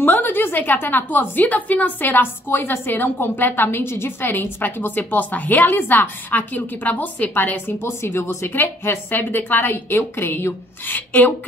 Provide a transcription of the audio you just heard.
Mando dizer que até na tua vida financeira as coisas serão completamente diferentes para que você possa realizar aquilo que para você parece impossível. Você crê? Recebe, declara aí. Eu creio. Eu